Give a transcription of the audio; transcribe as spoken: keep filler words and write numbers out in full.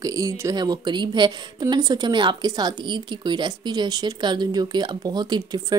ईद जो है वो करीब है, तो मैंने सोचा मैं आपके साथ ईद की कोई रेसिपी जो है शेयर कर दूँ जो कि बहुत ही डिफरेंट।